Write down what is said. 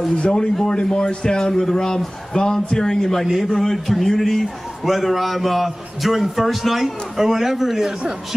The zoning board in Morristown, whether I'm volunteering in my neighborhood community, whether I'm doing first night or whatever it is, she